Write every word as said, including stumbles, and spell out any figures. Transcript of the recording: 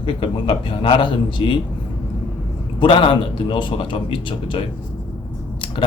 그러니까 뭔가 변화라든지 불안한 어떤 요소가 좀 있죠. 그죠?